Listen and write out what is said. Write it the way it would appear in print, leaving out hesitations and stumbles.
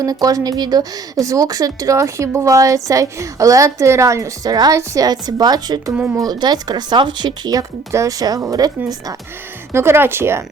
Не кожне відео, звук ще трохи буває цей, але ти реально стараєшся, я це бачу, тому молодець, красавчик, як тут ще говорити, не знаю. Ну, коротше.